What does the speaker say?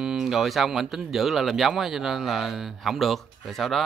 Rồi xong ảnh tính giữ lại làm giống á, cho nên là không được. Rồi sau đó.